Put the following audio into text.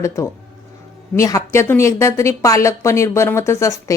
आवडतो. मी हप्त्यातून एकदा तरी पालक पनीर बनवतच असते.